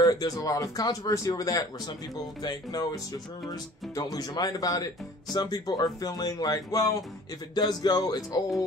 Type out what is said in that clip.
There's a lot of controversy over that, where some people think, no, it's just rumors, don't lose your mind about it. Some people are feeling like, well, if it does go, it's old.